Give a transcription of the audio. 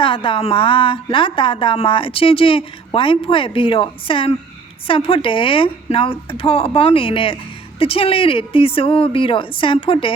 သာသာမှာလသာသာမှာအချင်းချင်းဝိုင်းဖွဲ့ပြီးတော့ဆန်ဖွတ်တယ်။နောက်အဖော်အပေါင်းတွေနဲ့သီချင်းလေးတွေသီဆိုပြီးတော့ဆန်ဖွတ်တယ်။